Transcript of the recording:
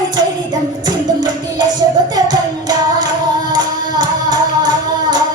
ചരിതം ചിന്തുമുട്ടില ശുഭത പന്താ.